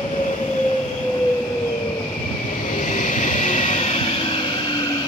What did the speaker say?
(no speech)